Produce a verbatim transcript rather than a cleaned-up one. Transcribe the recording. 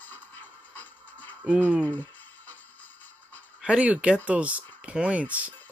Ooh. How do you get those points?